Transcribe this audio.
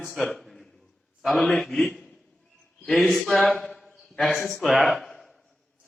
Square ভেঙে দিব। তাহলে লিখি a square x square.